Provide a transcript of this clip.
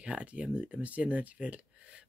Har de her midler, men ser ned, de valgt.